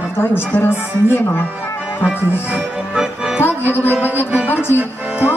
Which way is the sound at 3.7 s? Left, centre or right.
Left.